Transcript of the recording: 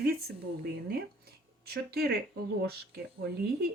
Дві цибулини, 4 ложки олії.